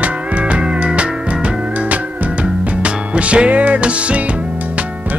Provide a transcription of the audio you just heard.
We shared a seat.